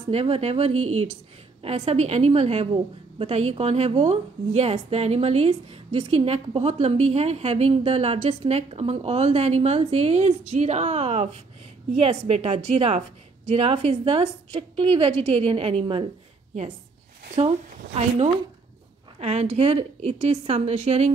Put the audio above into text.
Never never he eats. ऐसा भी animal है वो, बताइए कौन है वो? Yes, the animal is जिसकी नेक बहुत लंबी है, having the largest neck among all the animals is giraffe. Yes बेटा, giraffe. Giraffe is the strictly vegetarian animal. Yes, so I know, and here it is some sharing.